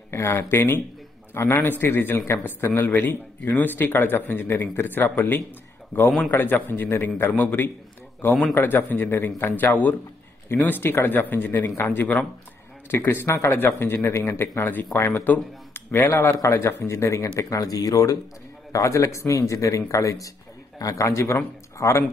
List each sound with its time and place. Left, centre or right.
0.1 s speech: left
15.0 s speech: left
15.2 s speech: left
15.9 s speech: left
17.4 s speech: left